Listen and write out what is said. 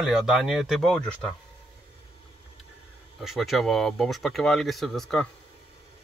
O Danijoj tai baudžiu šitą. Aš va čia va bomžpakį valgysiu, viską.